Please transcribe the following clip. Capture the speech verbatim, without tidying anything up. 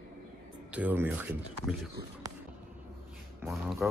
Estoy dormido, gente. Mil disculpas. Bueno, acá.